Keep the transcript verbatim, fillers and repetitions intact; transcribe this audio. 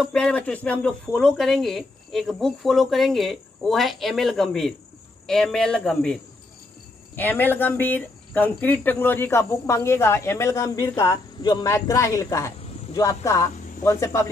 प्यारे बच्चों, इसमें हम जो फॉलो करेंगे, एक बुक फॉलो करेंगे, वो है M L Gambhir. M L Gambhir M L Gambhir concrete technology का बुक मांगिएगा, एम एल गंभीर का, जो मैग्रा हिल का है, जो आपका कौन से पब्लिक।